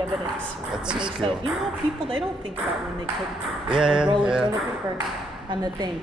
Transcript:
Evidence. That's a skill. Said, you know, people, they don't think about when they cook roll of toilet paper on the thing.